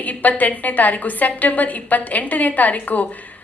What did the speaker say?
28ನೇ ತಾರೀಕು, ಸೆಪ್ಟೆಂಬರ್ 28ನೇ ತಾರೀಕು.